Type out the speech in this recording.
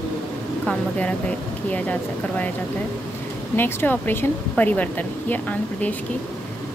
काम वगैरह किया जाता है, करवाया जाता है। नेक्स्ट है ऑपरेशन परिवर्तन, ये आंध्र प्रदेश की।